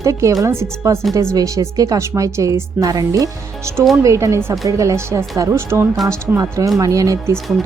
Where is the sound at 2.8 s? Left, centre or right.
Right.